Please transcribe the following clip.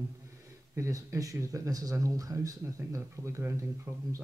Various issues, but this is an old house and I think there are probably grounding problems.